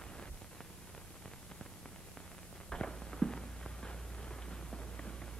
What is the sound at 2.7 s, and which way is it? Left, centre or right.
Walk, left.